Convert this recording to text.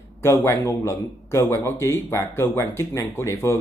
Cơ quan ngôn luận, cơ quan báo chí và cơ quan chức năng của địa phương.